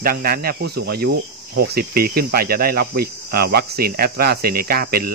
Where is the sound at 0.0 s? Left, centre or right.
Right.